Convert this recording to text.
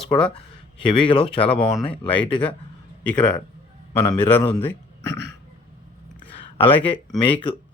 కూడా హెవీగా చాలా బాగున్నాయి. లైట్గా ఇక్కడ మన మిర్రర్ ఉంది. అలాగే మేక్.